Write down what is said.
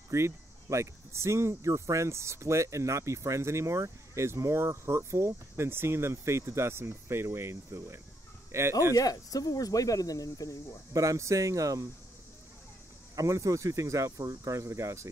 Agreed? Like, seeing your friends split and not be friends anymore is more hurtful than seeing them fade to dust and fade away into the wind. Oh, yeah. Civil War's way better than Infinity War. But I'm saying, I'm going to throw two things out for Guardians of the Galaxy.